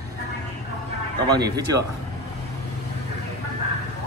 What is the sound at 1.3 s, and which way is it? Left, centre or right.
Speech, centre.